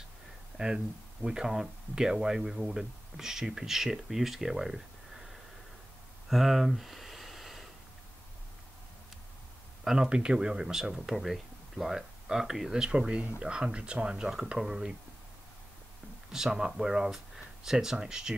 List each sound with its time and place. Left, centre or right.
0.6 s speech: centre
6.2 s a sound: centre
9.8 s speech: centre
16.3 s speech: centre